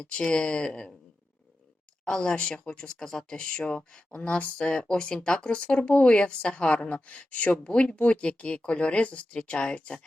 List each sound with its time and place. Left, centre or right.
0.0 s speech: left
2.0 s speech: centre